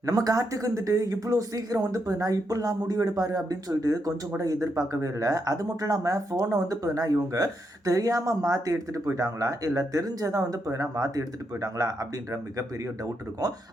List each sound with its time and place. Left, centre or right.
0.0 s speech: right